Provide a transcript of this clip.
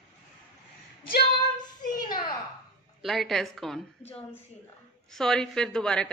John Cena. Light has gone. John Cena. Sorry, फिर दोबारा।